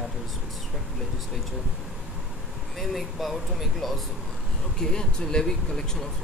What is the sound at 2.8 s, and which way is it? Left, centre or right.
Speech, centre.